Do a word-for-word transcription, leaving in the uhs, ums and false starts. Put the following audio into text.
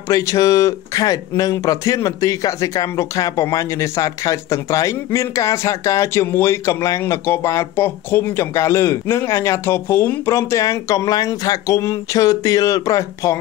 ព្រៃឈើខេត្ត និងប្រធានមន្ទីរកសិកម្មរុក្ខាប្រមាញ់នេសាទខេត្តស្ទឹងត្រែង មានការសហការជាមួយកម្លាំងនគរបាលប៉ុស្តិ៍ឃុំចំការលើ និងអាជ្ញាធរភូមិ ព្រមទាំងកម្លាំងសហគមន៍ឈើទាលប្រេះផង។